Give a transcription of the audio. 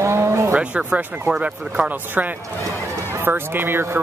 Redshirt freshman quarterback for the Cardinals, Trent. First game of your career.